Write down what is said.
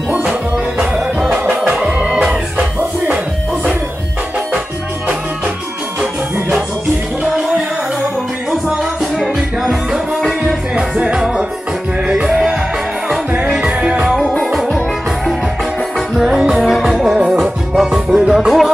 E já são 5 da manhã, não dormi, o sol nasceu, vi que a vida não me esqueceu. Nem eu, nem eu, nem eu, tá se entregando.